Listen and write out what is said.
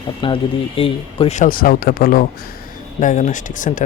আপনারা যদি এই Barishal south Apollo diagnostic centre.